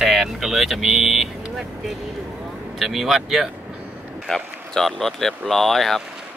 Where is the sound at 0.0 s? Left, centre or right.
Centre.